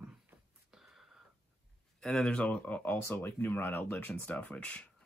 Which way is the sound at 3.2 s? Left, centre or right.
Left.